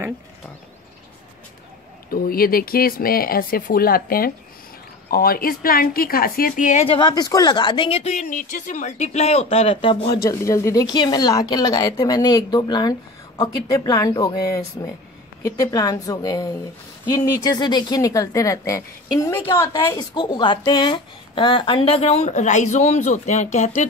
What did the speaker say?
तो ये देखिए इसमें ऐसे फूल आते हैं। और इस प्लांट की खासियत ये है, जब आप इसको लगा देंगे तो ये नीचे से मल्टीप्लाई होता रहता है बहुत जल्दी जल्दी। देखिए मैं ला के लगाए थे मैंने एक दो प्लांट, और कितने प्लांट हो गए हैं इसमें, कितने प्लांट्स हो गए हैं। ये नीचे से देखिए निकलते रहते हैं। इनमें क्या होता है, इसको उगाते हैं, अंडरग्राउंड राइजोम्स होते हैं, कहते।